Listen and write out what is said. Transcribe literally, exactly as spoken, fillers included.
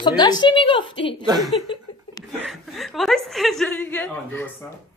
خب داشتی می‌گفتی. وایس اینجا دیگه. آه، اینجا واسم.